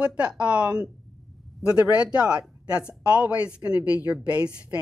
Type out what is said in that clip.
With the red dot, that's always going to be your base.